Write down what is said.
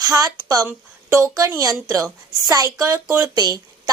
हातपंप, टोकन यंत्र, सायकल कोळपे.